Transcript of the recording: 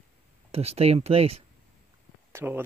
to stay in place. So.